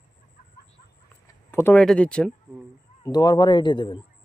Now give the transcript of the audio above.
প্রথমে এটা দিচ্ছেন, দেওয়ার পরে এটা দেবেন।